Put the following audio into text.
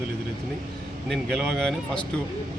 ఎదురవుతున్నాయి. నేను గెలవగానే ఫస్ట్